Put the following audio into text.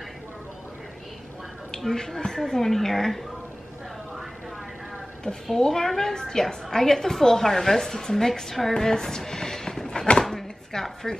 Usually says on here. The full harvest? Yes, I get the full harvest. It's a mixed harvest. It's got fruit.